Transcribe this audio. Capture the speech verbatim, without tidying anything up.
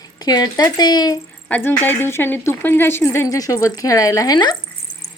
खेळतात ते. अजून काही दिवसांनी तू पण जाशील त्यांच्यासोबत खेळायला, है ना?